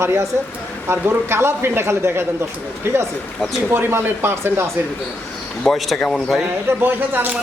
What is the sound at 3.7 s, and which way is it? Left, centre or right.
Speech, right.